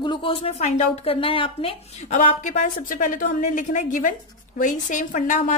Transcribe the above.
Glucose में find out करना है आपने। अब आपके पास सबसे पहले तो हमने लिखना है गिवन, वही सेम फंडा हमारा।